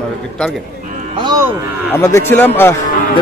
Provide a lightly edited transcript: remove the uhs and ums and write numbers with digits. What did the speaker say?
Target. আমরা দেখছিলাম।